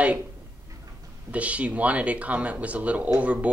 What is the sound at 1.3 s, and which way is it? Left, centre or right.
Speech, centre.